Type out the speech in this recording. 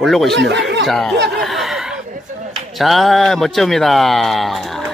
올려고 있습니다. 자, 멋집니다.